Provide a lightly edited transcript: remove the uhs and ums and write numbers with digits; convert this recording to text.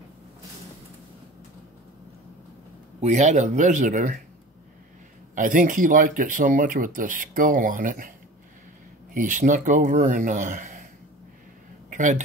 We had a visitor. I think he liked it so much with the skull on it, he snuck over and tried